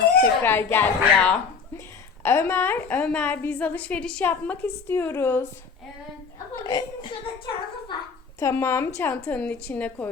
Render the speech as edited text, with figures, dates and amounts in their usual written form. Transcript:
Tekrar geldi ya. Ömer, Ömer, biz alışveriş yapmak istiyoruz. Evet. Ama bizim şurada çanta var. Tamam, çantanın içine koy.